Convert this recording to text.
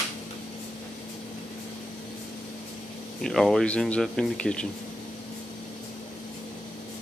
It always ends up in the kitchen.